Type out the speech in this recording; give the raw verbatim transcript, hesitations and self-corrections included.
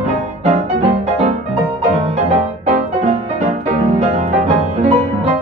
(no speech)